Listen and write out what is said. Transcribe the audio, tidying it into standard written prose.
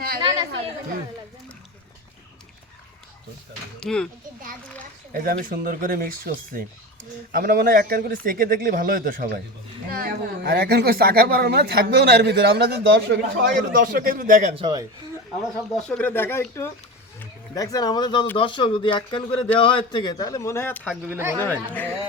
এই যে আমি সুন্দর করে মিক্স করছি। আমরা মনে হয় এক কান করে চেকে দেখলে ভালো হতো সবাই। আর এখন করে চাকার পাড়ার মানে থাকবেও না এর ভিতরে। আমরা যে দর্শক সবাই একটু দর্শককে একটু দেখান সবাই, আমরা সব দর্শকের দেখা একটু দেখছেন। আমাদের যত দর্শক যদি এক কান করে দেওয়া হয় এর থেকে, তাহলে মনে হয় আর থাকবে বলে মনে হয় না।